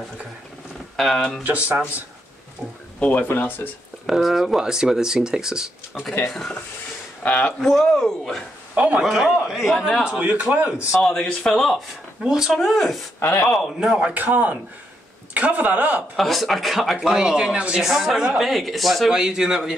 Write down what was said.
Okay. Just Sam's? Or everyone else's. Well, let's see where the scene takes us. Okay. Whoa! Oh my god! Hey. What happened to all your clothes? Oh, they just fell off. What on earth? I know. Oh no, I can't. Cover that up. I can't. Why are you doing that with your hands? It's so big. It's so. Why are you doing that with your